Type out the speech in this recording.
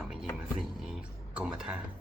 ไปยิงมาสีกรมท่า